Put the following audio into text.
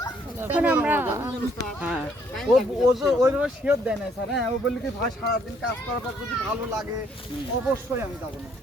এখন আমরা হ্যাঁ, ও ওইভাবে শিওর দেয় না স্যার। হ্যাঁ, ও বললি কি ভাই সারাদিন কাজ করার পর যদি ভালো লাগে অবশ্যই আমি যাবো না।